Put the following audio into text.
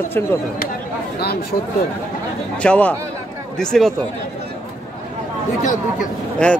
চাচ্ছেন কত? দাম 70। চাওয়া দিছে কত? দুইটা। হ্যাঁ।